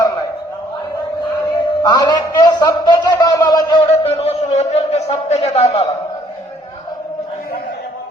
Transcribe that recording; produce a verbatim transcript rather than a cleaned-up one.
नाही. आणि ते सप्त्याच्या टायमाला जेवढे दंड वसूल होतील ते सप्त्याच्या टायमाला.